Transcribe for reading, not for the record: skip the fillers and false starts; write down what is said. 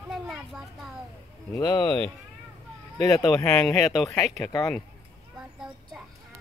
Đây là vào tàu. Đúng rồi. Đây là tàu hàng hay là tàu khách hả con? Vào tàu chở.